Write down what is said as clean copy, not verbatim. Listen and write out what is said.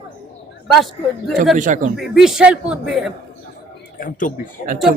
বাস 24 এখন। 20 সাল। এখন 24।